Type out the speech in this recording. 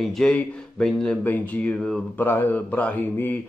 جاي، بين جي ابراهيمي.